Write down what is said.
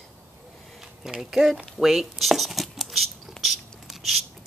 Very good. Wait.